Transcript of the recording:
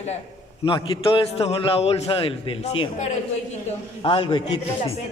No, aquí todo esto es la bolsa del ciego. Pero el huequito. Ah, el huequito, sí.